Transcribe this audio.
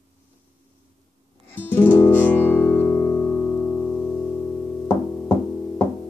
(no speech)